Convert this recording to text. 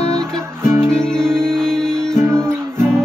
Ke.